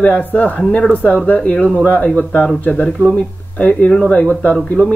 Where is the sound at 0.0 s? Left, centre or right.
Left.